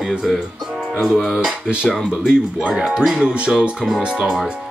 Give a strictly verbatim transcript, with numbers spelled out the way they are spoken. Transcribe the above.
As hell. L O L, this shit unbelievable. I got three new shows coming on Starz.